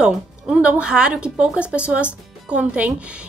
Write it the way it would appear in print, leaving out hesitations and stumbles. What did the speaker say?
Um dom raro que poucas pessoas contêm.